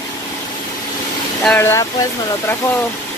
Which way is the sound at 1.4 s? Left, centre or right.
Centre.